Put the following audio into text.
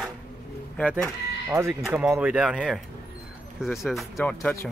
Yeah, I think Ozzy can come all the way down here because it says don't touch him.